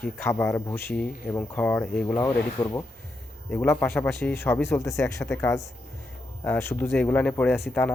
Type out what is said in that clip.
খাবার, ভুসি এবং খড় এগুলাও রেডি করব। এগুলা পাশাপাশি সবই চলতেছে একসাথে কাজ, শুধু যে এগুলা নিয়ে পড়ে আছি তা না।